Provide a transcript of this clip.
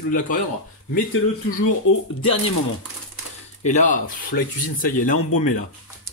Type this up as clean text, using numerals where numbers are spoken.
L'eau de la coriandre, mettez-le toujours au dernier moment. Et là, la cuisine, ça y est, là embaumée là.